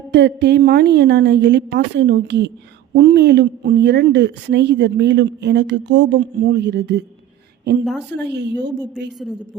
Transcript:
கர்த்தர் தேமானியனான எலிப்பாசை நோக்கி, உன்மேலும் உன் இரண்டு சிநேகிதர் மேலும் எனக்கு கோபம் மூள்கிறது. என் தாசனாகிய யோபு பேசினது.